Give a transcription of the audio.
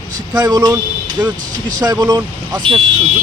শিক্ষায় বলুন, যে চিকিৎসায় বলুন, আজকে।